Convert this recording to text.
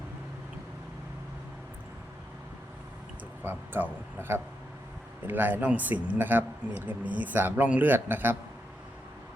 ดูความเก่านะครับ เป็นลายน่องสิงนะครับ มีดเล่มนี้3ร่องเลือดนะครับ